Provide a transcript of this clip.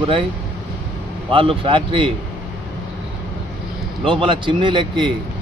గురై వాళ్ళు ఫ్యాక్టరీ లోపల చిమ్నీలెక్కి.